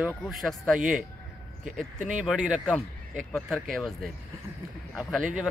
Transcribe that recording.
बेवकूफ़ शख्स था ये कि इतनी बड़ी रकम एक पत्थर के एवज़ दे दी। अब खलील।